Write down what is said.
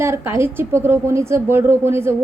काहीच चिपकरो कोनी छ, बळरो कोनी छ।